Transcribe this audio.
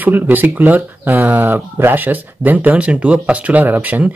Vesicular rashes then turns into a pustular eruption.